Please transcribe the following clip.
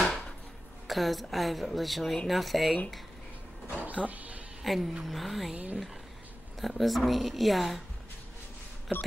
Because I've literally nothing. Oh, and mine. That was me. Yeah. A